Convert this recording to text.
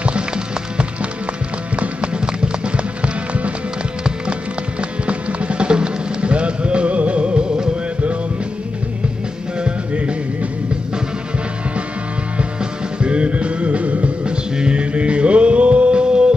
たとえどんなに苦しみを。